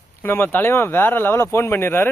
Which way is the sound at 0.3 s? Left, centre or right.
Left.